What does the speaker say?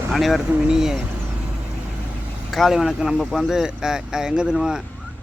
அனைவருக்கும் இனிய காலை வணக்கம். நம்ம இப்போ வந்து எங்கே தெரியுமா?